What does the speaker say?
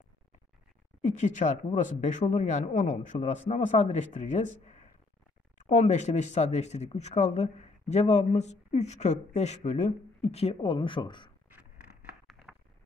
2 çarpı burası 5 olur. Yani 10 olmuş olur aslında ama sadeleştireceğiz. 15'te 5'i sadeleştirdik. 3 kaldı. Cevabımız 3 kök 5 bölü 2 olmuş olur.